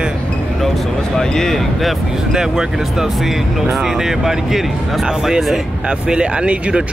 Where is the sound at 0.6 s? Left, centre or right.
Centre.